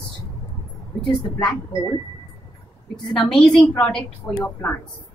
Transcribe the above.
Which is the black gold, which is an amazing product for your plants.